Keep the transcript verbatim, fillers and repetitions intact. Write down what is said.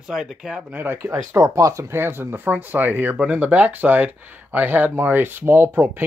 Inside the cabinet, I, I store pots and pans in the front side here, but in the back side, I had my small propane.